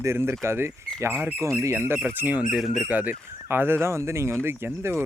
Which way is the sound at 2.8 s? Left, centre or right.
Right.